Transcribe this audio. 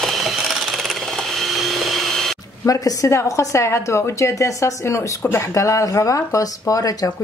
Marka sidaa u qasaya hadda waa ujeedeen saas inuu isku dhex galaal rabaa, cause borage ku.